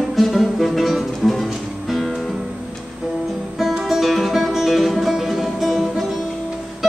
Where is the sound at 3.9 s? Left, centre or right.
Centre.